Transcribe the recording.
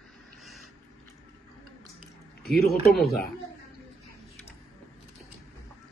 ক্ষীর কত মজা।